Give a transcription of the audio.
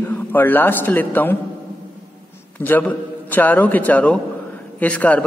और लास्ट लेता हूं जब चारों के चारों इस कार्बन।